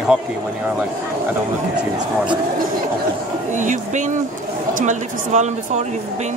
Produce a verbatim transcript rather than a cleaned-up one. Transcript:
Hockey when you're like, I don't look at you, it's more like open. You've been to Melodifestivalen before, you've been.